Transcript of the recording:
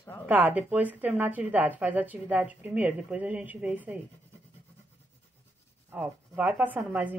Tá, depois que terminar a atividade, faz a atividade primeiro, depois a gente vê isso aí. Ó, vai passando mais.